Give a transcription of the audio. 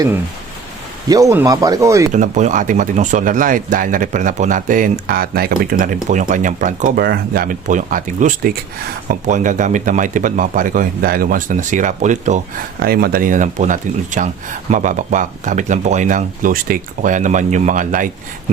Yun mga pare ko, ito na po yung ating matinong solar light dahil na-repair na po natin at naikabit ko na rin po yung kanyang front cover gamit po yung ating glue stick. Huwag po kayong gagamit ng Mighty Bond, mga pare ko, dahil once na nasira po ulit to ay madali na lang po natin ulit siyang mababakbak. Gamit lang po kayo ng glue stick o kaya naman yung mga light.